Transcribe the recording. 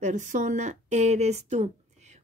Persona eres tú.